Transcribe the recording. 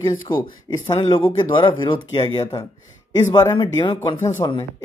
को स्थानीय लोगों के द्वारा विरोध किया गया था। इस बारे में DM conference hall में।